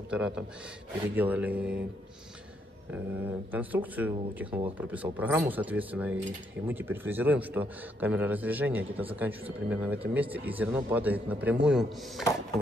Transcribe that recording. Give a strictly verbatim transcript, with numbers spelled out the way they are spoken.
Там переделали э, конструкцию, технолог прописал программу, соответственно, и, и мы теперь фрезеруем, что камера разрежения где-то заканчивается примерно в этом месте, и зерно падает напрямую.